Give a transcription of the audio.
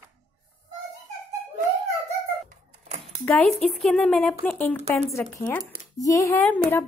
Guys इसके अंदर मैंने अपने इंक पेन्स रखे हैं। ये है मेरा।